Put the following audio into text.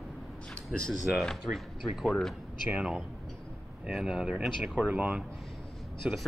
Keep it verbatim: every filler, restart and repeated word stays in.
This is a three three quarter channel, and uh, they're an inch and a quarter long. So the